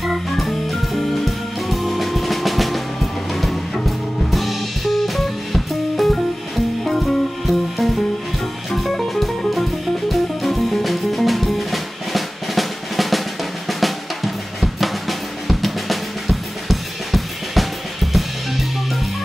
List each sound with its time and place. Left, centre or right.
0.0 s organ: centre
8.7 s music: centre
13.7 s drum: centre